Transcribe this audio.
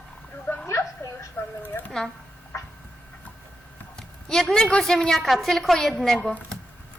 Drugą wioskę już mamy, nie? No. Jednego ziemniaka, tylko jednego.